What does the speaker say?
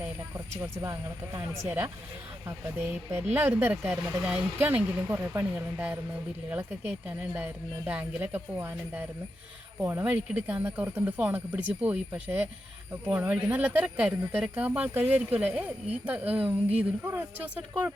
കുറച്ച് കുറച്ച് ഭാഗങ്ങളൊക്കെ കാണിച്ചു തരാം. അപ്പോൾ അതേ ഇപ്പോൾ എല്ലാവരും തിരക്കായിരുന്നു കേട്ടോ. എനിക്കാണെങ്കിലും കുറേ പണികളുണ്ടായിരുന്നു, ബില്ലുകളൊക്കെ കയറ്റാനുണ്ടായിരുന്നു, ബാങ്കിലൊക്കെ പോകാനുണ്ടായിരുന്നു. പോണ വഴിക്ക് എടുക്കാമെന്നൊക്കെ ഓർത്തുകൊണ്ട് ഫോണൊക്കെ പിടിച്ച് പോയി. പക്ഷേ പോണ വഴിക്ക് നല്ല തിരക്കായിരുന്നു. തിരക്കാകുമ്പോൾ ആൾക്കാർ വിചാരിക്കുമല്ലോ, ഈ ഗീതുവിന് കുറച്ച് ദിവസമായിട്ട്.